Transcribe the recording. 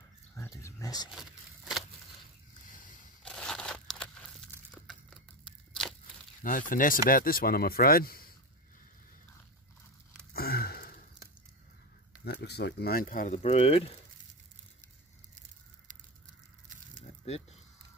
That is messy. No finesse about this one, I'm afraid. That looks like the main part of the brood. That bit.